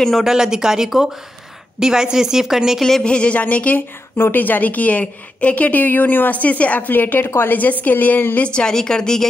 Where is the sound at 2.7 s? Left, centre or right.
Centre.